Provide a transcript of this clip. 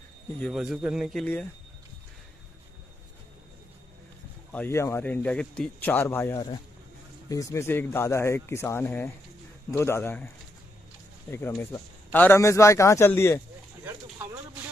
ये वज़ू करने के लिए। और ये हमारे इंडिया के चार भाई आ रहे हैं। इसमें से एक दादा है, एक किसान है, दो दादा हैं, एक रमेश भाई। और रमेश भाई कहाँ चल दिए?